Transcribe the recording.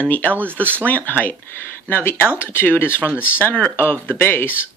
and the L is the slant height. Now the altitude is from the center of the base.